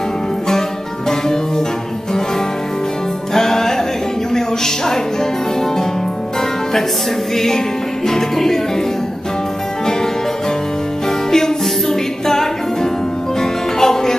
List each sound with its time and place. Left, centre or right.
0.5 s music: centre
3.3 s music: centre
7.3 s music: centre
11.1 s music: centre